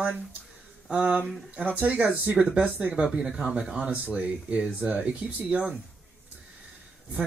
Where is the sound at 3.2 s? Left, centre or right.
Centre.